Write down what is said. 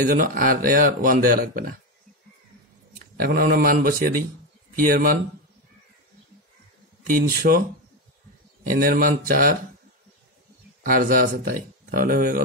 এই জন্য আর এ আর 1 দেওয়া লাগবে না। এখন আমরা মান বসিয়ে দিই। পি এর মান 300, এন এর মান 4, আর যা আছে তাই, তাহলে হয়ে গেল।